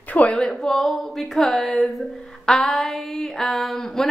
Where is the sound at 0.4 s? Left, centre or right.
Centre.